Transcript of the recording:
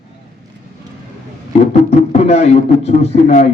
ఎటు తిప్పినా ఎటు చూసినా.